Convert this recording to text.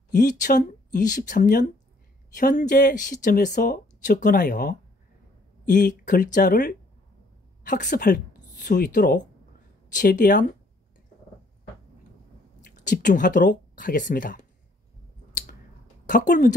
2023년 현재 시점에서 접근하여 이 글자를 학습할 수 있도록 최대한 집중하도록 하겠습니다. 갑골 문자.